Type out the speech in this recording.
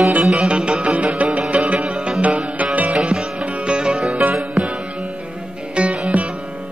(no speech)